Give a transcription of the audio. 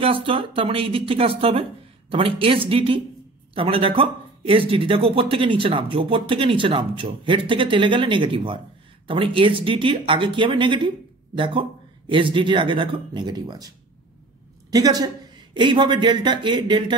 আসতে হয়, তার মানে এই দিক থেকে আসতে হবে, তার মানে এসডিটি, তার মানে দেখো এসডিটি, দেখো ওপর থেকে নিচে নামছো, ওপর থেকে নিচে নামছো, হেড থেকে তেলে গেলে নেগেটিভ হয়, তার মানে এসডিটির আগে কি হবে? নেগেটিভ। দেখো এসডিটির আগে দেখো নেগেটিভ আছে, ঠিক আছে। এইভাবে ডেল্টা এ ডেল্টা।